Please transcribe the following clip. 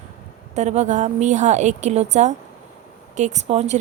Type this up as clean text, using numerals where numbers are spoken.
तर बघा, मी हा 1 किलोचा केक स्पॉन्ज.